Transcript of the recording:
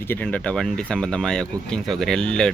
ഇരിക്കിട്ടുണ്ട് കേട്ടോ. വണ്ടി സംബന്ധമായ കുക്കിംഗ് സൗകര്യം എല്ലാം.